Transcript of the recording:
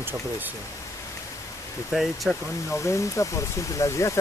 Mucho precio. Está hecha con 90%. ¿La llegaste?